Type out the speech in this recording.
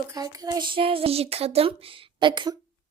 Arkadaşlar, yıkadım. Bakın.